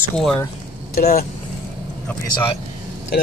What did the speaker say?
Score. Ta-da. Hope you saw it. Ta-da.